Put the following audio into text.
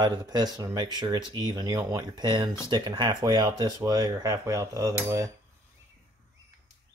Of the piston and make sure it's even. You don't want your pin sticking halfway out this way or halfway out the other way.